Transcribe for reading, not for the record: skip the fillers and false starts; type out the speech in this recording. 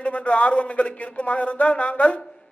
என்ற ஆர்வம் எங்களுக்கு இருக்குமாக இருந்தால் நாங்கள்